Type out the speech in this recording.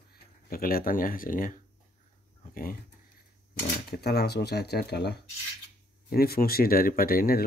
Udah kelihatan ya hasilnya. Oke. Nah, kita langsung saja adalah ini fungsi daripada ini adalah.